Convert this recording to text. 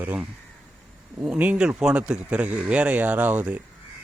நீங்கள் போனதுக்கு பிறகு வேறு யாராவது.